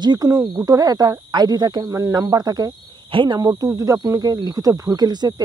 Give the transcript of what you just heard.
যিকোনো গোটৰে এটা ID থাকে, মানে নাম্বাৰ থাকে, সেই নম্বৰটো যদি আপোনালোকে লিখোঁতে ভুলকৈ লিখিছে।